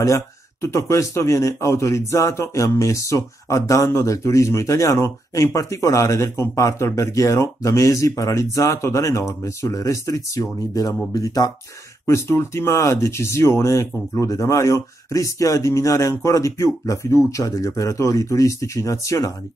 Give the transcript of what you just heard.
Tutto questo viene autorizzato e ammesso a danno del turismo italiano e in particolare del comparto alberghiero, da mesi paralizzato dalle norme sulle restrizioni della mobilità. Quest'ultima decisione, conclude D'Amario, rischia di minare ancora di più la fiducia degli operatori turistici nazionali.